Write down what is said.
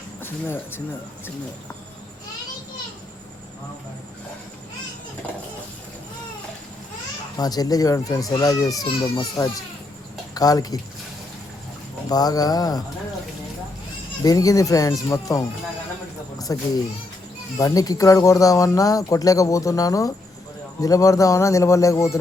చిన్న చిన్న చిన్న. మా చెల్లి చూడండి ఫ్రెండ్స్ ఎలా చేస్తుందో మసాజ్ కాలికి. బాగా బెనికింది ఫ్రెండ్స్ మొత్తం. అసలుకి బండి కిక్కులాడు కొడదామన్నా కొట్టలేకపోతున్నాను, నిలబడదామన్నా నిలబడలేకపోతున్నాను.